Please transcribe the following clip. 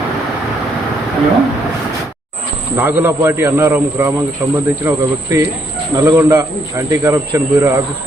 నాగులపాటి అన్నారం గ్రామానికి సంబంధించిన ఒక వ్యక్తి Nalgonda anti corruption bureau office.